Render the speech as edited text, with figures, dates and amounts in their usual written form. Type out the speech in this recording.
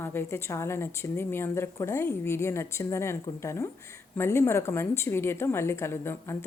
నాకైతే చాలా నచ్చింది. మీ అందరికి కూడా ఈ వీడియో నచ్చిందని అనుకుంటాను. మళ్ళీ మరొక మంచి వీడియోతో మళ్ళీ కలుద్దాం. అంత.